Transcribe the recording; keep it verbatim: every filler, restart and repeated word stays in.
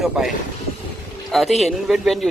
ทั่วไป ที่เห็นเว้นๆอยู่